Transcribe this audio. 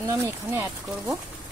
আমি এখানে অ্যাড করব।